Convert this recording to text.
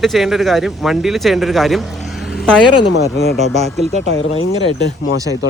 ചെയ്യേണ്ട ഒരു കാര്യം, വണ്ടിയിൽ ചെയ്യേണ്ട ഒരു കാര്യം, ടയർ ഒന്ന് മാറ്റണം കേട്ടോ. ബാക്കിലത്തെ ടയർ ഭയങ്കരമായിട്ട് മോശമായി.